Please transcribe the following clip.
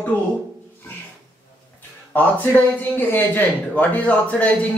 Oxidizing agent. What is oxidizing